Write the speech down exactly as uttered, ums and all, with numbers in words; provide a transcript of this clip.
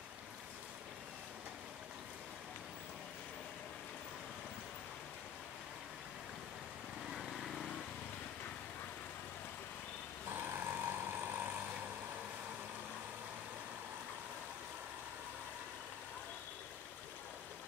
(no speech)